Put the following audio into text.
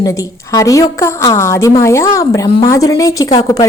హరి యొక్క ఆ ఆదిమాయ బ్రహ్మాదులనే చికాకు.